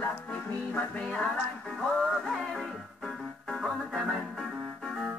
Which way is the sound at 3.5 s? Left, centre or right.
Centre.